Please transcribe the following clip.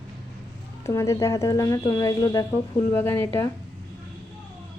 তোমাদের দেখাতে পারলাম না, তোমরা এগুলো দেখো, ফুল বাগান এটা।